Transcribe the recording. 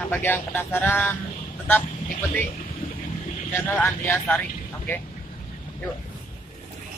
Bagi yang penasaran, tetap ikuti channel Andriasari. Oke, yuk.